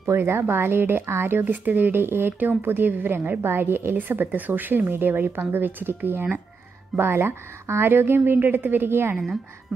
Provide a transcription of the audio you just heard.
ഇപ്പോഴിതാ ബാലയുടെ ആരോഗ്യസ്ഥിതിയുടെ ഏറ്റവും പുതിയ വിവരങ്ങൾ ഭാര്യ Elizabeth social media വഴി പങ്കുവച്ചിരിക്കുകയാണ്. ബാല ആരോഗ്യം വീണ്ടെടുത്ത് വരികയാണെന്നും.